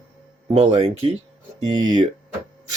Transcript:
Маленький і.